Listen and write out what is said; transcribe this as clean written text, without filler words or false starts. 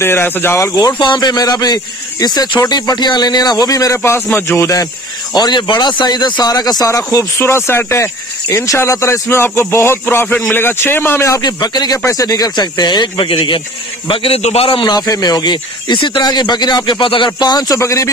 दे रहा है सजावल गोट फार्म पे। मेरा भी इससे छोटी पट्टियां लेनी है ना, वो भी मेरे पास मौजूद है। और ये बड़ा साइज है, सारा का सारा खूबसूरत सेट है। इंशाअल्लाह ताला इसमें आपको बहुत प्रॉफिट मिलेगा। 6 माह में आपकी बकरी के पैसे निकल सकते हैं, एक बकरी के, बकरी दोबारा मुनाफे में होगी। इसी तरह की बकरी आपके पास अगर 500 बकरी भी।